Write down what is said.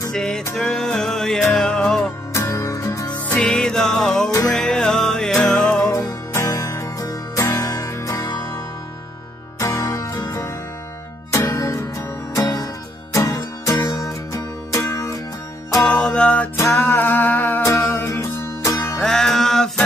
See through you, see the real you. All the times that I